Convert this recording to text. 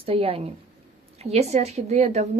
Состоянии. Если орхидея давно